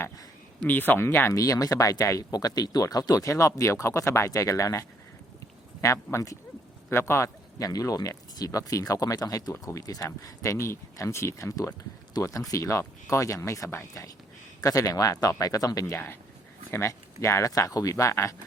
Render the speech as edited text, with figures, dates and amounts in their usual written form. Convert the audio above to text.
มีสองอย่างนี้ยังไม่สบายใจ ปกติตรวจเขาตรวจแค่รอบเดียวเขาก็สบายใจกันแล้วนะ บางที แล้วก็อย่างยุโรปเนี่ยฉีดวัคซีนเขาก็ไม่ต้องให้ตรวจโควิดด้วยซ้ำแต่นี่ทั้งฉีดทั้งตรวจตรวจทั้งสี่รอบก็ยังไม่สบายใจ ก็แสดงว่าต่อไปก็ต้องเป็นยา ใช่ไหมยารักษาโควิดว่าอ่ะ